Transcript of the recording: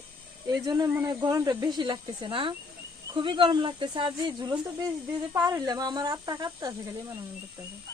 এই জন্য মনে হয় গরমটা বেশি লাগতেছে না, খুবই গরম লাগতেছে। আর যে ঝুলন্ত বেশ দিয়ে যে পার হইলাম, আমার আত্মা কাঁপতেছে খালি, মনে মনে করতেছে।